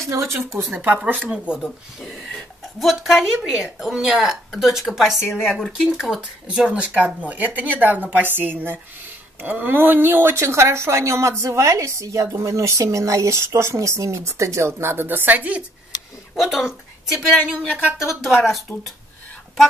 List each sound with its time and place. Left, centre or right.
0.1 s speech: right
1.0 s a woman's voice: right
1.6 s a woman's voice: centre; by 15.6 s right
16.3 s a woman's voice: centre
18.2 s a woman's voice: centre